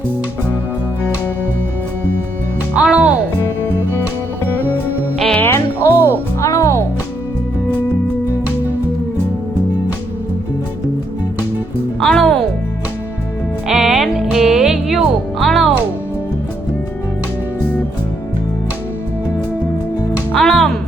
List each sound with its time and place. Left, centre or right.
2.7 s music: centre
5.4 s music: left
11.9 s music: centre
13.7 s music: centre
20.3 s music: centre